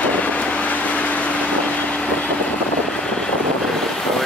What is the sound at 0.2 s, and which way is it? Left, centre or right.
Vehicle, left.